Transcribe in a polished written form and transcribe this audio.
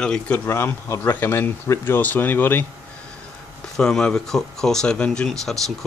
Really good RAM. I'd recommend Ripjaws to anybody. Prefer them over Corsair Vengeance. Had some